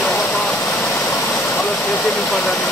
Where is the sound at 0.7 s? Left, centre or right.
Left.